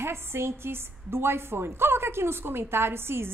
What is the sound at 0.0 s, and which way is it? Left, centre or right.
A woman's voice, right.